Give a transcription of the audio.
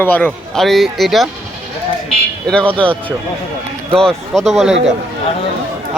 12। আর এটা এটা কত যাচ্ছে? 10। কত বলে এটা?